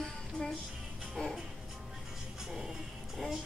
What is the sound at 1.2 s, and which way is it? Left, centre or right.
Music, centre.